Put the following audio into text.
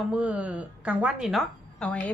มื้อกลางวันนี่เนาะ เอาให้